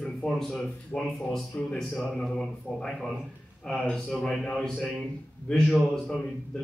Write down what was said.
Forms, so if one falls through, they still have another one to fall back on. So right now you're saying visual is probably the